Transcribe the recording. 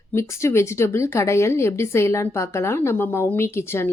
Mixed vegetable கடையல் எப்படி செய்யலான்னு பார்க்கலாம் நம்ம மௌமி கிச்சனில்.